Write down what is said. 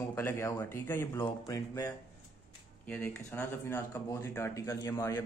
को पहले गया हुआ है, ठीक है। ये ब्लॉक प्रिंट में है, ये देखें सना सफीनाज का बहुत ही आर्टिकल, ये मारिया।